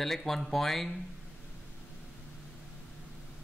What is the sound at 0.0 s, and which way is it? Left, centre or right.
Speech, centre.